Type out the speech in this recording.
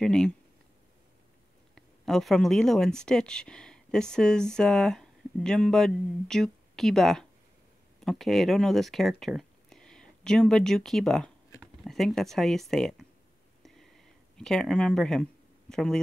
Your name? Oh, from Lilo and Stitch. This is Jumba Jookiba. Okay, I don't know this character. Jumba Jookiba. I think that's how you say it. I can't remember him from Lilo.